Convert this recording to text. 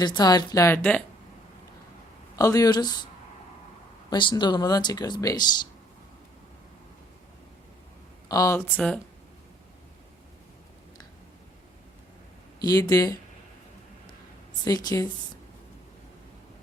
Tariflerde alıyoruz. Başını dolamadan çekiyoruz. 5 6 7 8.